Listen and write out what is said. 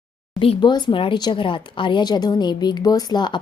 Big boss मराठीच्या घरात Arya जाधवने big बॉसला.